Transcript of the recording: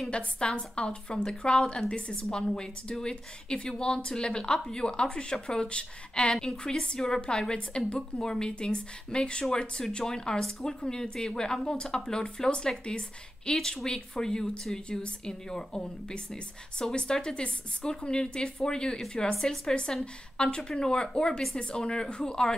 That stands out from the crowd, and this is one way to do it. If you want to level up your outreach approach and increase your reply rates and book more meetings, make sure to join our Skool community where I'm going to upload flows like this each week for you to use in your own business. So we started this Skool community for you if you're a salesperson, entrepreneur, or business owner who are